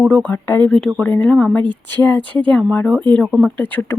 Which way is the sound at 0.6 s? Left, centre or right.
Centre.